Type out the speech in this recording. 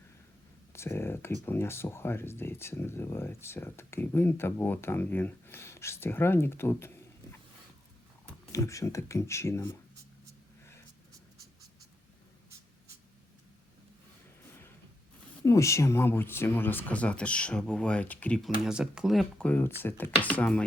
Це кріплення сухарь, здається, називається такий винт, або там він шестигранник тут. В общем, таким чином. Ну, ще, мабуть, можна сказати, що бувають кріплення заклепкою. Це таке саме,